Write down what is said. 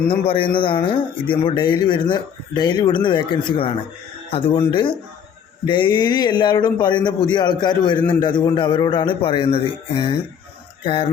എന്നും പറയുന്നതാണ്. ഇത് നമ്മൾ ഡെയിലി വിടുന്ന വേക്കൻസികളാണ്. അതുകൊണ്ട് ഡെയിലി എല്ലാവരോടും പറയുന്ന പുതിയ ആൾക്കാർ വരുന്നുണ്ട്. അതുകൊണ്ട് അവരോടാണ് പറയുന്നത്. കാരണം.